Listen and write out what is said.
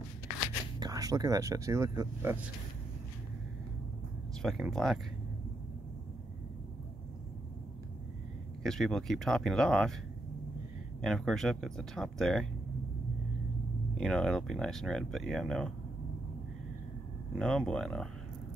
Gosh, look at that shit. See, look, that's... It's fucking black. Because people keep topping it off. And of course up at the top there, you know, it'll be nice and red, but yeah, no. No bueno.